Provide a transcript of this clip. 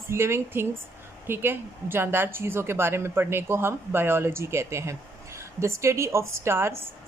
Living things, ठीक है, जानदार चीज़ों के बारे में पढ़ने को हम बायोलॉजी कहते हैं। The study of stars.